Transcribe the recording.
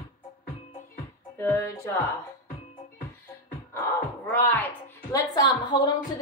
Good job. All right, let's hold on to